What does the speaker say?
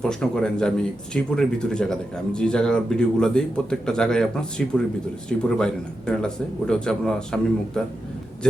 প্রশ্ন করেন যে আমি শ্রীপুরের ভিতরে জায়গা দেখাই, আমি যে জায়গার ভিডিওগুলো দিই প্রত্যেকটা জায়গায় আপনার শ্রীপুরের ভিতরে, শ্রীপুরের বাইরে না। চ্যানেল আছে, ওটা হচ্ছে আপনার শামীম মুক্তার। যে।